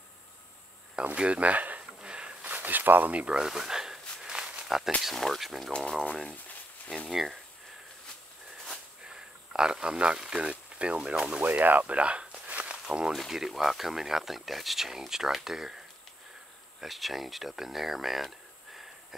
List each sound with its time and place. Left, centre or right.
1.1 s speech: right
2.0 s a sound: right
2.4 s a sound: right
3.3 s a sound: centre
4.6 s speech: centre
5.0 s speech: centre
7.1 s speech: centre
9.0 s a sound: centre
10.1 s speech: centre
10.4 s speech: right
11.4 s speech: right; by 13.1 s centre
13.6 s speech: centre
16.8 s speech: centre